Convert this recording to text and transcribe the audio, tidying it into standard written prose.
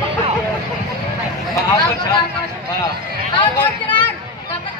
បាទអរគុណច្រើនបាទ អរគុណច្រើន។